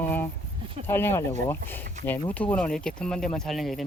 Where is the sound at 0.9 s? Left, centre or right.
Centre.